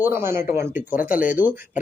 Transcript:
కొరత లేదు.